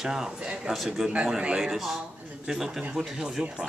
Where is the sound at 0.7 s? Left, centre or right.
Centre.